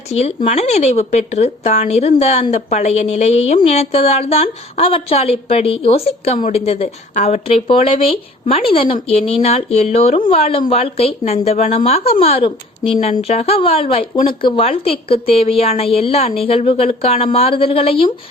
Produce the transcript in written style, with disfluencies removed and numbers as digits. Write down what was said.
மனநிறைவு பெற்று தான் இருந்த அந்த பழைய நிலையையும் நினைத்ததால் தான் அவற்றால் இப்படி யோசிக்க முடிந்தது. அவற்றைப் போலவே மனிதனும் எண்ணினால் எல்லோரும் வாழும் வாழ்க்கை நந்தவனமாக மாறும். நீ நன்றாக வாழ்வாய். உனக்கு வாழ்க்கைக்கு தேவையான எல்லா நிகழ்வுகளுக்கான மாறுதல்களையும்